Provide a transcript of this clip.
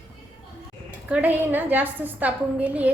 कढई ना जास्तच तापून गेली आहे.